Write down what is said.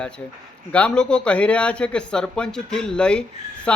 છે. ગામ લોકો કહી રહ્યા છે કે સરપંચથી લઈ